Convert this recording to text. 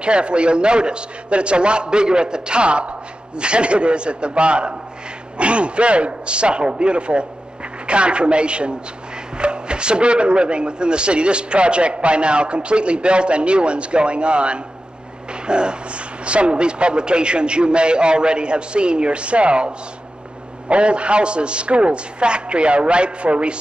Carefully, you'll notice that it's a lot bigger at the top than it is at the bottom. Very subtle, beautiful confirmations. Suburban living within the city. This project by now completely built and new ones going on. Some of these publications you may already have seen yourselves. Old houses, schools, factory are ripe for